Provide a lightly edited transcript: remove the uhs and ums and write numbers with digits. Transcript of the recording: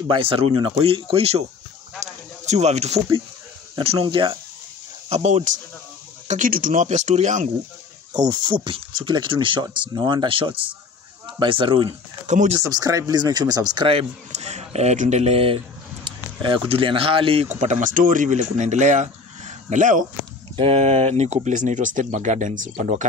By Sarunyu, na kwa hii show si huvaa vitu fupi na tunaongea about kakitu, tunawapea story yangu kwa ufupi, so kila kitu ni short. No wonder Shorts by Sarunyu. Kama huja subscribe, please make sure umesubscribe. Tuendelee kujuliana hali, kupata mastori vile kunaendelea. Na leo niko place inaitwa State Gardens upande wa.